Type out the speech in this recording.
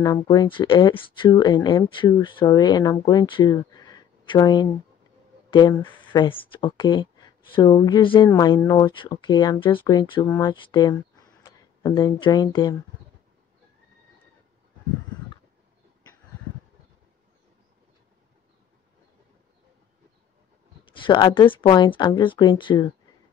I'm going to S2 and M2, sorry, and I'm going to join them first. Okay, so using my notch, okay, I'm just going to match them and then join them. So at this point, I'm just going to